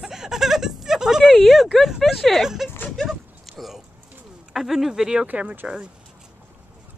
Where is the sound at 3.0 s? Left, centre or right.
Centre.